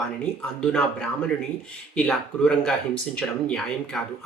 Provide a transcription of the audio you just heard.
వానిని, అందున బ్రాహ్మణుని ఇలా క్రూరంగా హింసించడం న్యాయం కాదు.